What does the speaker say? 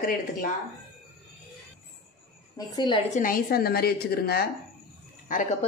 சர்க்கரை எடுத்துக்கலாம். மிக்சியில் அடித்து நைஸாக அந்த மாதிரி வச்சுக்கிறோங்க. அரை கப்பு.